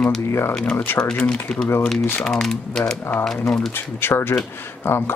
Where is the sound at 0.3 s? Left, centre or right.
Left.